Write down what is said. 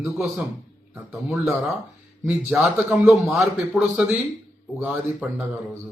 అందుకోసం నా తమ్ముళ్ళారా, మీ జాతకంలో మార్పు ఎప్పుడు వస్తుంది? ఉగాది పండగ రోజు.